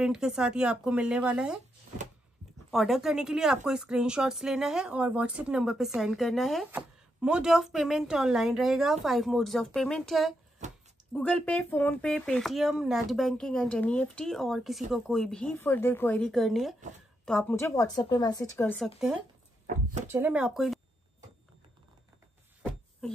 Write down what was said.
Print के साथ ये आपको मिलने वाला है। ऑर्डर करने के लिए आपको स्क्रीनशॉट्स लेना है और व्हाट्सएप नंबर पे सेंड करना है। Mode of payment online रहेगा। 5 modes of payment है, Google Pay, PhonePe, Paytm, net banking and NEFT। और किसी को कोई भी फर्दर क्वेरी करनी है तो आप मुझे व्हाट्सएप पे मैसेज कर सकते हैं। तो चलिए मैं आपको।